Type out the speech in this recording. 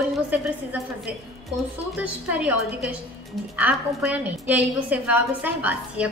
Você precisa fazer consultas periódicas de acompanhamento. E aí você vai observar se